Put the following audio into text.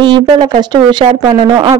இவளை ஃபர்ஸ்ட் உஷார் பண்ணணும்.